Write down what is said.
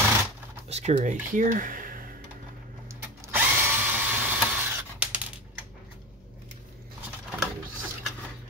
A screw right here. There's